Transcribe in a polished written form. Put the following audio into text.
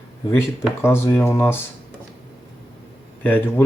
Вихід показує у нас 5 вольт.